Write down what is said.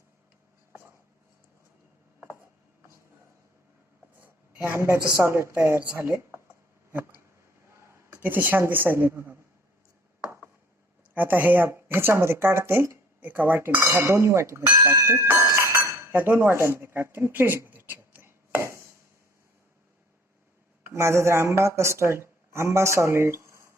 हे आंब्याचं सॉलिड तयार झाले. किती छान दिसायले बघा. आता हे ह्याच्यामध्ये काढते एका वाटी, ह्या दोन्ही वाटीमध्ये काढते, ह्या दोन वाट्यामध्ये काढते आणि फ्रीजमध्ये ठेवते. माझं जर आंबा कस्टर्ड, आंबा सॉलिड.